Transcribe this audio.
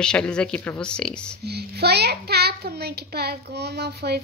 Deixar eles aqui pra vocês. Foi a Tata, mãe, que pagou, não foi.